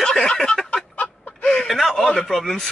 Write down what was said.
And now all the problems.